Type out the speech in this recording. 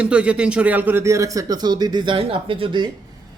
কিন্তু এই যে 300 রিয়াল করে দিয়ে রাখছে একটা সৌদি ডিজাইন। আপনি যদি